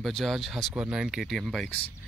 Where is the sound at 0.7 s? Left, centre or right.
Centre.